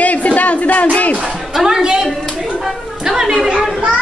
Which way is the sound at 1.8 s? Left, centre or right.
Right.